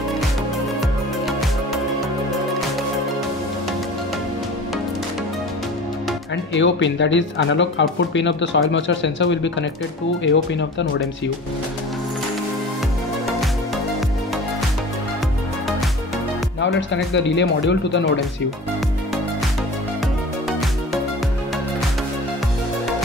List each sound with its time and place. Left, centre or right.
0.7 s music: centre
6.3 s speech: left
16.6 s speech: left